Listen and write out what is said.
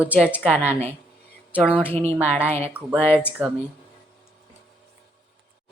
જ કાનાને ચણોઠીની માળા એને ખૂબ જ ગમે.